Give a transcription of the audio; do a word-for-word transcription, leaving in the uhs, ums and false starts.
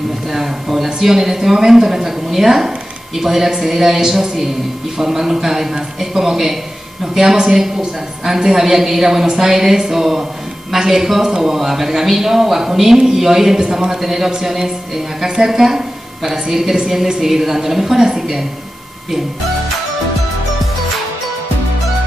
Nuestra población en este momento, nuestra comunidad, y poder acceder a ellos y, y formarnos cada vez más. Es como que nos quedamos sin excusas. Antes había que ir a Buenos Aires o más lejos, o a Pergamino o a Junín, y hoy empezamos a tener opciones eh, acá cerca para seguir creciendo y seguir dando lo mejor, así que bien.